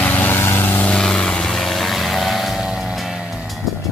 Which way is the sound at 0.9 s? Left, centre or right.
Centre.